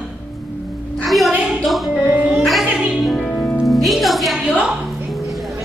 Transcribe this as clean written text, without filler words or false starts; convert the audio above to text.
Está violento. Hágase así. Bendito sea Dios.